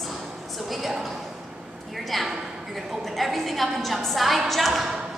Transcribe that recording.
So we go. You're down. You're gonna open everything up and jump side jump.